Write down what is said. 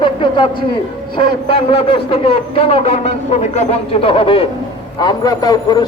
দেখতে চাচ্ছি, সেই বাংলাদেশ থেকে কেন গার্মেন্টস শ্রমিকরা বঞ্চিত হবে? আমরা তাই।